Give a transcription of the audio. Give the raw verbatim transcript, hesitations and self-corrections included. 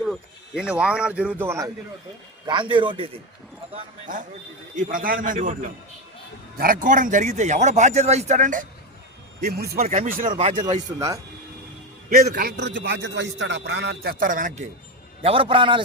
ఎన్ని వాహనాలు తిరుగుతూ ఉన్నాయి. గాంధీ రోడ్డు ఇది. ఆ? ఈ ప్రధానమైన రోడ్లు జరగకూడదు. జరిగితే ఎవడు బాధ్యత వహిస్తాడండి? ఈ మున్సిపల్ కమిషనర్ బాధ్యత వహిస్తుందా? లేదు కలెక్టర్ వచ్చి బాధ్యత వహిస్తాడా? ప్రాణాలు తెస్తారా వెనక్కి? ఎవరు ప్రాణాలు?